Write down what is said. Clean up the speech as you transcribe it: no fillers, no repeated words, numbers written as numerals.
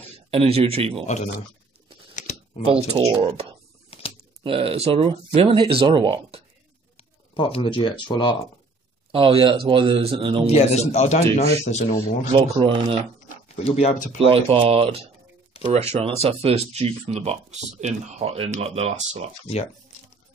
Energy Retrieval. I don't know. Voltorb. Zoroark. We haven't hit Zoroark. Apart from the GX full art. Oh yeah, that's why there isn't a normal one. Yeah, I don't know if there's a normal one. Volcarona. But you'll be able to play it. Liepard. Reshiram. That's our first dupe from the box in like the last slot. Yeah.